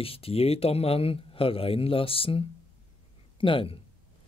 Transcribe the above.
Nicht jedermann hereinlassen? Nein.